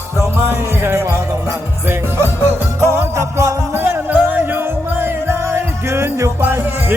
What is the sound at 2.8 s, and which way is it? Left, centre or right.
Music, right.